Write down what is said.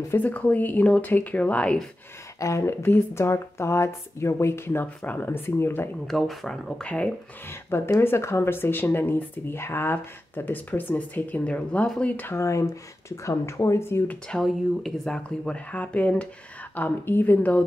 Physically, you know, take your life. And these dark thoughts you're waking up from, I'm seeing you're letting go from, okay? But there is a conversation that needs to be had, that this person is taking their lovely time to come towards you, to tell you exactly what happened. Even though